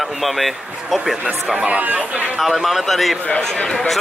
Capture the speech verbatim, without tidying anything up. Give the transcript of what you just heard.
Umami opět nesklamala. Ale máme tady.